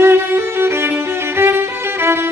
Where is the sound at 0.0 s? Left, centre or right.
Right.